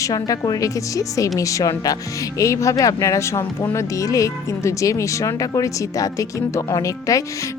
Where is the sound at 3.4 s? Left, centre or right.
Left.